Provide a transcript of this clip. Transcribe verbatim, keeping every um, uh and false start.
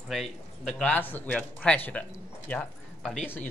Play, the glass will crash. Yeah, but this is.